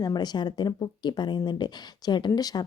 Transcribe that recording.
നമ്മുടെ ശരത്തിനെ പൊക്കി പറയുന്നുണ്ട്. ചേട്ടന്റെ ഷർട്ട്.